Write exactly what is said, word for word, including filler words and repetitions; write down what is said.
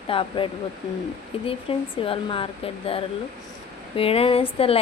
Top rate పోతుంది. ఇది friends ఇవాళ మార్కెట్ ధరలు. వీడియో నచ్చితే.